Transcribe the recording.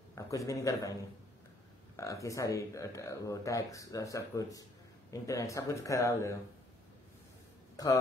आप कुछ भी नहीं कर पाएंगे, आपकी सारी वो टैक्स सब कुछ, इंटरनेट सब कुछ खराब हो जाएगा।